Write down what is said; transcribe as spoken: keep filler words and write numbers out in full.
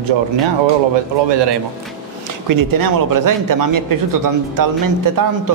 Giorni, eh? Ora lo, lo vedremo. Quindi teniamolo presente, ma mi è piaciuto talmente tanto.